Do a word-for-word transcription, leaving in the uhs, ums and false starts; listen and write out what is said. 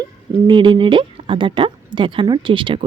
নেড়ে নেড়ে আদাটা দেখানোর চেষ্টা করি।